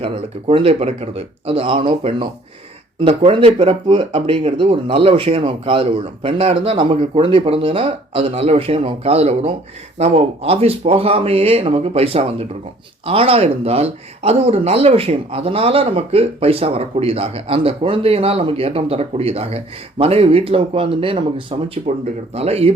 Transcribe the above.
குழந்தை பிறக்கிறது, அது ஆணோ பெண்ணோ, இந்த குழந்தை பிறப்பு அப்படிங்கிறது ஒரு நல்ல விஷயம் நம்ம காதில் விழும். பெண்ணாக இருந்தால் நமக்கு குழந்தை பிறந்ததுன்னா அது நல்ல விஷயம் நம்ம காதில் விழும். நம்ம ஆஃபீஸ் போகாமையே நமக்கு பைசா வந்துட்டுருக்கோம். ஆணாக இருந்தால் அது ஒரு நல்ல விஷயம், அதனால் நமக்கு பைசா வரக்கூடியதாக, அந்த குழந்தையினால் நமக்கு ஏற்றம் தரக்கூடியதாக, மனைவி வீட்டில் உட்காந்துட்டே நமக்கு சமைச்சு போட்டுருக்கிறதுனால.